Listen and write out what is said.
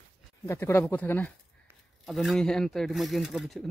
ᱜᱟᱛᱮ ᱠᱚᱲᱟ ᱵᱟᱠᱚ ᱛᱟᱦᱮᱸ ᱠᱟᱱᱟ, ᱟᱫᱚ ᱱᱩᱭ ᱦᱮᱡ ᱮᱱᱛᱮ ᱟᱹᱰᱤ ᱢᱚᱡᱽ ᱜᱮ ᱱᱤᱛᱚᱜ ᱫᱚ ᱵᱩᱡᱷᱟᱹᱜ ᱠᱟᱱᱟ᱾